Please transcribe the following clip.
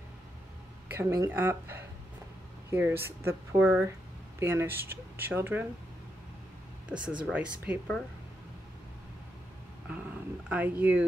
Coming up, here's the Poor Banished Children. This is rice paper. I